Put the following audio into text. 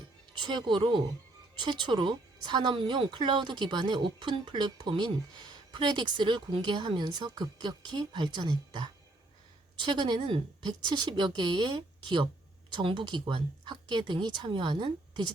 최초로 산업용 클라우드 기반의 오픈 플랫폼인 프레딕스를 공개하면서 급격히 발전했다. 최근에는 170여 개의 기업, 정부기관, 학계 등이 참여하는